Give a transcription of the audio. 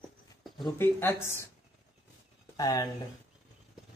Rupee X and